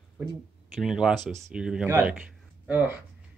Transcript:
What do you? Give me your glasses. You're gonna break. Ugh.